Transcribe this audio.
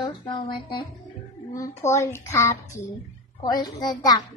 Paul Cappy. Paul the duck.